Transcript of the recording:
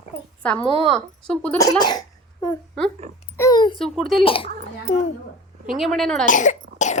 Sum, ಸುಮ್ ಕುಂದಿರ್ತಿಲ್ಲ? ಹ್ಞೂ, ಸುಮ್ ಕುಡ್ತಿಲ್ಲ. ಹಿಂಗೆ ಮಾಡ್ಯ ನೋಡ ಅಲ್ಲಿ.